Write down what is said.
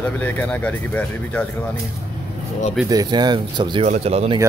भी लेके आना, गाड़ी की बैटरी भी चार्ज करवानी है। तो अभी देखते हैं सब्ज़ी वाला चला तो नहीं गया।